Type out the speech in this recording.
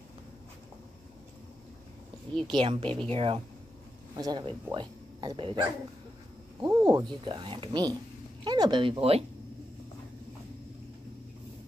You get him, baby girl. Was that a baby boy? That's a baby girl. Oh, you go after me. Hello, baby boy.